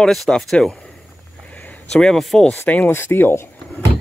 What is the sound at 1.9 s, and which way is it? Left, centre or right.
Speech, centre.